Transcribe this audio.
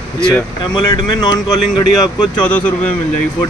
ये एमोलेड में non calling घड़ी आपको 1400 रुपये में मिल जाएगी।